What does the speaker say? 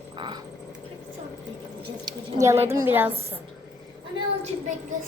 Kaç saat bekleyeceğiz kocaman? Yaladım biraz. Anne azıcık bekle.